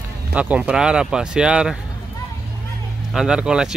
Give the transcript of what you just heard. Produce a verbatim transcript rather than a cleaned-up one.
A comprar, a pasear, a andar con la chica.